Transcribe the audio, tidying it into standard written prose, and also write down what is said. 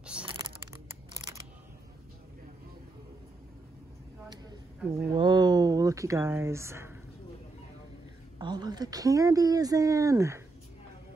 Whoa, look you guys. All of the candy is in.